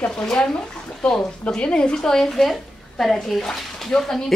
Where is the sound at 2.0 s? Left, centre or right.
Centre.